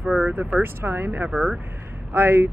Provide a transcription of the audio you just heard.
For the first time ever. I